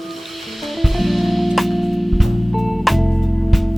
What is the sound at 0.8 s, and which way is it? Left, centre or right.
Music, centre.